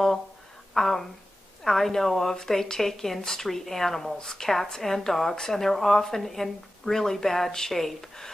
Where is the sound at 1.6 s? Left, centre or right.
Centre.